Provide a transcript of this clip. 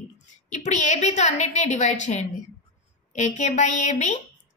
ఇప్పుడు ఏబితో అన్నిటినీ డివైడ్ చేయండి. AK by AB.